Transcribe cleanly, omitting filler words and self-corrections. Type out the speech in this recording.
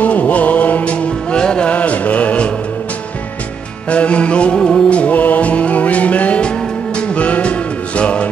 One that I love, and no one remembers our